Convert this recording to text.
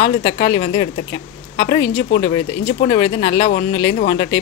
4 தக்காளி வந்து எடுத்திருக்கேன். அப்புறம் இஞ்சி பூண்டு விழுது. இஞ்சி பூண்டு விழுது நல்லா 1லேருந்து 1.5.